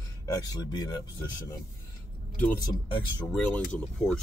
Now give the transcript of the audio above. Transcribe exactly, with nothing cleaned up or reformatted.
actually be in that position. I'm doing some extra railings on the porch.